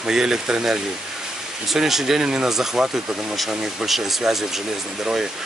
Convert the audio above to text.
Моей электроэнергии. На сегодняшний день они нас захватывают, потому что у них большие связи в железной дороге.